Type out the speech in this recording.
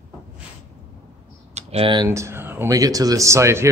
And when we get to this side here,